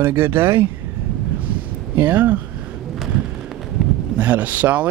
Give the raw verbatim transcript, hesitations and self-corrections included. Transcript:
A good day? Yeah. I had a solid.